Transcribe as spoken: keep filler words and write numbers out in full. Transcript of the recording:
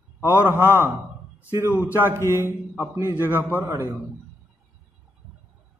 और हाँ, सिर ऊंचा किए अपनी जगह पर अड़े हो।